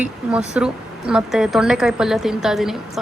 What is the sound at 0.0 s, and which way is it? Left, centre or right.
Speech, centre.